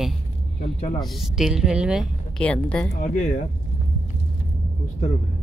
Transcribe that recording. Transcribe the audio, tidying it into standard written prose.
चल चल आगे। स्टील मिल में के अंदर। आगे यार, उस तरफ है।